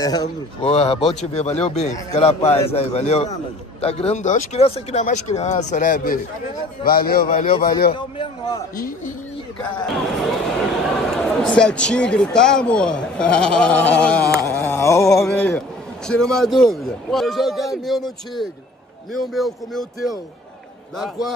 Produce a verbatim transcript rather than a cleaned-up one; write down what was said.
Lembro. Porra, bom te ver, valeu, bem. Fica na paz aí, valeu. Tá grandão, as crianças aqui não é mais criança, né, B? Valeu, valeu, valeu. É o menor. Ih, cara. Você é tigre, tá, amor? Olha o homem aí. Tira uma dúvida. Eu jogar mil no tigre, mil meu com mil teu. Dá quanto?